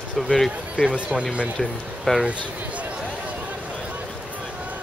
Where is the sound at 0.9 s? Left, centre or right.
Centre.